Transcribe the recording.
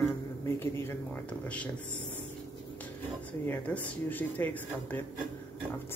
And make it even more delicious. So yeah, this usually takes a bit of